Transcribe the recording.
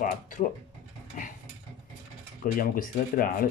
4, togliamo questi laterali.